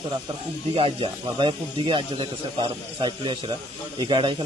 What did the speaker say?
রাস্তার পূব দিকে আইজা, আমার ভাইয়ের পূব দিকে আইজা যাইতেছে, তার সাইড লইয়া সেরা এই গাড়িটা এখানে।